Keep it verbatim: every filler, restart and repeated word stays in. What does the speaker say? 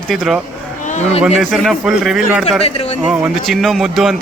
ಇಡ್ತಿದ್ರು. ಇವ್ನು ಒಂದು ಹೆಸರನ್ನ ಫುಲ್ ರಿವೀಲ್ ಮಾಡ್ತಾರೆ. ಹ್ಞೂ, ಒಂದು ಚಿನ್ನು ಮುದ್ದು ಅಂತ.